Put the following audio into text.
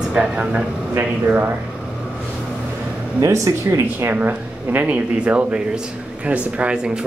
That's about how many there are. No security camera in any of these elevators. Kind of surprising for